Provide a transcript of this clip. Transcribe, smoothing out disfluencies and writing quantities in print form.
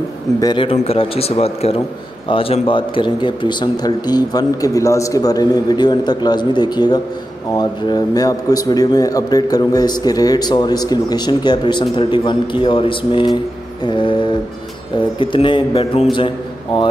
बहरिया town Karachi से बात कर रहा हूँ। आज हम बात करेंगे प्रीसन 31 के विलास के बारे में। वीडियो एंड तक लाजमी देखिएगा और मैं आपको इस वीडियो में अपडेट करूँगा इसके रेट्स और इसकी लोकेशन क्या है प्रीसन 31 की और इसमें कितने बेडरूम्स हैं और।